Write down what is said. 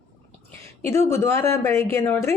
ಇದು ಬುಧವಾರ ಬೆಳಗ್ಗೆ ನೋಡ್ರಿ.